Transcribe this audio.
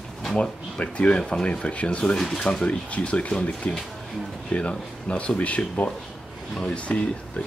More bacterial and fungal infection, so that it becomes very itchy, so it keeps on licking. Okay, now so we shape board. Now you see the